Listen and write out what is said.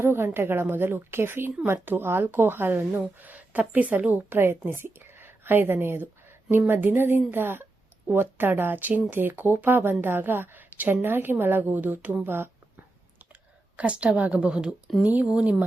6 ಗಂಟೆಗಳ ಮೊದಲು ಕೆಫೀನ್ ಮತ್ತು ಆಲ್ಕೋಹಾಲ್ ಅನ್ನು ತಪ್ಪಿಸಲು ಪ್ರಯತ್ನಿಸಿ. ಐದನೆಯದು, ನಿಮ್ಮ ದಿನದಿಂದ ಒತ್ತಡ, ಚಿಂತೆ, ಕೋಪ ಬಂದಾಗ ಚೆನ್ನಾಗಿ ಮಲಗುವುದು ತುಂಬ ಕಷ್ಟವಾಗಬಹುದು. ನೀವು ನಿಮ್ಮ